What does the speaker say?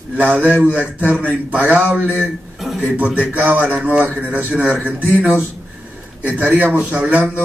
La deuda externa impagable que hipotecaba a las nuevas generaciones de argentinos. Estaríamos hablando.